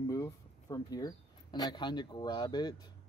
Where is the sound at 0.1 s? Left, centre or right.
Centre.